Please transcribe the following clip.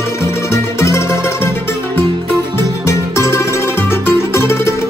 (no speech)